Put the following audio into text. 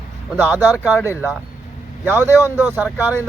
ಒಂದು ಆಧಾರ್ ಕಾರ್ಡ್ ಇಲ್ಲ, ಯಾವುದೇ ಒಂದು ಸರ್ಕಾರದಿಂದ.